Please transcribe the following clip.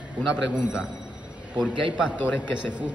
Una pregunta, ¿por qué hay pastores que se